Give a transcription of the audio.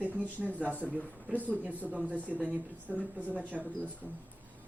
Технічних засобів. Присутній в судовому засіданні представник позивача, будь ласка.